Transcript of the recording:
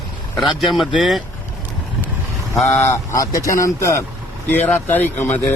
राज्यामध्ये त्याच्यानंतर 13 तारीख मध्ये.